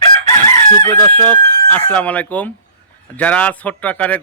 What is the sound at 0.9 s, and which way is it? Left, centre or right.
Speech, centre.